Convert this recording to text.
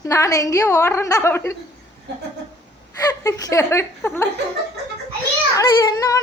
நான் எங்கேயோ ஓடுறேன்டா அப்படின்னு. ஆனா என்ன?